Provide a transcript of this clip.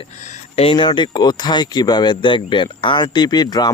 এই নাটকটি কোথায় কিভাবে দেখবেন? RTV drama.